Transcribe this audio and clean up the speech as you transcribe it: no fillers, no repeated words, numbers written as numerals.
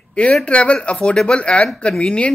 Air travel affordable and convenient.